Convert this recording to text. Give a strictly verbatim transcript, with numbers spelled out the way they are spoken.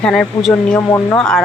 এখানের পুজোর নিয়ম অন্য আর।